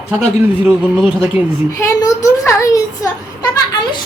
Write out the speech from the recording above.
ছাতা কিনে দিছি, নতুন ছাতা কিনে দিছি। হ্যাঁ, নতুন ছাতা কিনছো। তারপর আমি।